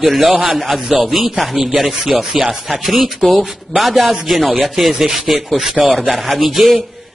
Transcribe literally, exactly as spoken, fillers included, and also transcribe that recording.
عبدالله العزاوی، تحلیلگر سیاسی از تکریت، گفت بعد از جنایت زشت کشتار در حویجه.